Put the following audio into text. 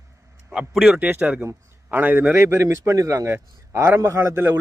அப்படி ஒரு டேஸ்ட்டாக இருக்கும். ஆனால் இது நிறைய பேர் மிஸ் பண்ணிடுறாங்க. ஆரம்ப காலத்தில்.